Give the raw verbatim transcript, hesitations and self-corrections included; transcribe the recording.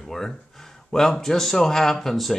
Word. Well, just so happens that